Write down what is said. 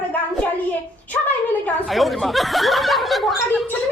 গান চালিয়ে সবাই মিলে ডান্স করেছি। তুমি আমাকে বকা দিচ্ছ। তুমি।